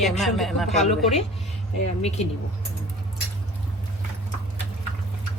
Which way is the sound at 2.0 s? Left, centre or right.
Centre.